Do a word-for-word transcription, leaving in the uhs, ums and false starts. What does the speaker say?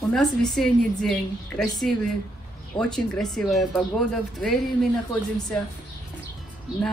У нас весенний день, красивый, очень красивая погода. В Твери мы находимся. На